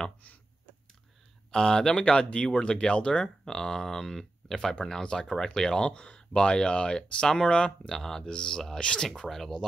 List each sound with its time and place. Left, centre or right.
1.5 s speech: centre
7.0 s speech: centre
7.9 s speech: centre